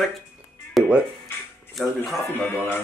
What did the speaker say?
Wait, what? Got a new coffee mug going on.